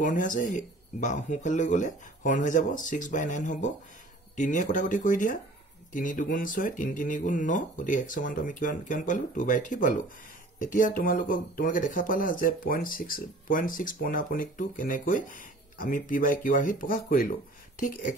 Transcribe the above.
পূৰণ হৈ আছে, বাওঁ সোঁফাললৈ গ'লে হৰণ হৈ যাব, 6/9 হ'ব। তিনিয়ে কটাকটি কৰি দিয়া, তিনি দুগুণ ছয়, তিনি তিনি গুণ ন। গতিকে এক্সৰ মানটো আমি কিমান পালোঁ? 2/3 পালোঁ। এতিয়া তোমালোকে দেখা পালা যে 0.6 পৌনাপনিকটো কেনেকৈ আমি পি বাই কিউ আৰ্হিত প্ৰকাশ কৰিলোঁ। ঠিক।